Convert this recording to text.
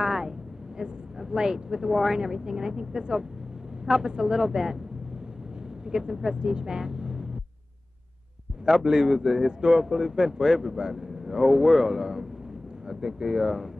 As of late with the war and everything, and I think this will help us a little bit to get some prestige back. I believe it's a historical event for everybody, the whole world. I think they